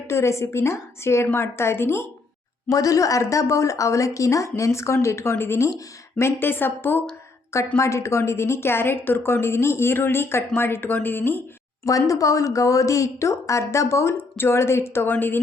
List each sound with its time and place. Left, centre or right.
0.1 s a woman's voice: left
2.6 s a woman's voice: left
7.8 s a woman's voice: left
11.9 s a woman's voice: left